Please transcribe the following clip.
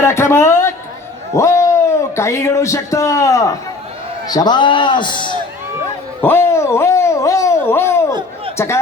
आक्रमक. हो, काही घडू शकत. शबास. हो हो हो हो. चका.